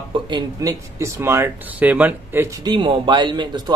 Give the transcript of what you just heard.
Infinix smart 7 HD mobile में। दोस्तों।